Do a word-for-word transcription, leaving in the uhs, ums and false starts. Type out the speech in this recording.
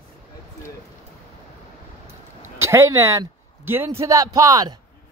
That's it. Okay, man, get into that pod.